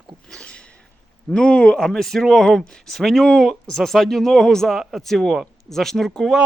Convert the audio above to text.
Ну, а ми з Серегом свиню за задню ногу за цього зашнуркували.